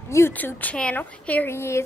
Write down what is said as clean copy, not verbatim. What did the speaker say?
YouTube channel. Here he is.